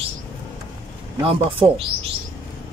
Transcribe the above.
Number 4.